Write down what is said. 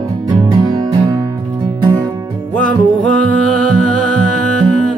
Buwan-buwan.